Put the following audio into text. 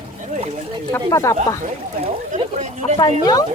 아빠다, 아빠. 아빠 안녕?